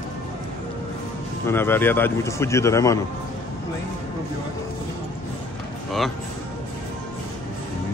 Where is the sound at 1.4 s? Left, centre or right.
Centre.